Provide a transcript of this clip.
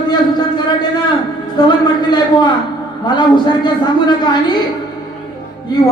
या सुशांत कराटेनं स्तवन म्हटलेलं आहे बुवा, मला हुशारक्या सांगू नका. आणि ही.